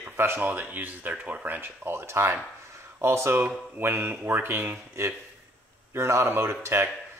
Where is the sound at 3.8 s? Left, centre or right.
Right.